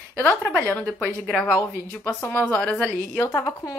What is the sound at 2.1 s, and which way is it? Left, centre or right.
A woman's voice, left.